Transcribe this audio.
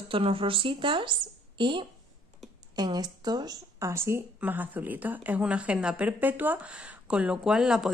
Tonos rositas y en estos así más azulitos. Es una agenda perpetua, con lo cual la podéis